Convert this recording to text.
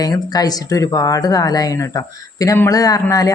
കഴിച്ചിട്ട് ഒരുപാട് കാലമായിന് കേട്ടോ. പിന്നെ നമ്മൾ പറഞ്ഞാൽ.